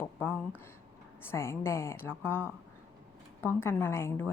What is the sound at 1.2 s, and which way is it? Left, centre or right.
A woman's voice, centre.